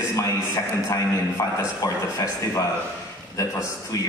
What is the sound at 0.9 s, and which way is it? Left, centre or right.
A man's voice, left.